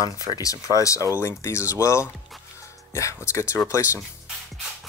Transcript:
For a decent price. I will link these as well. Yeah, let's get to replacing.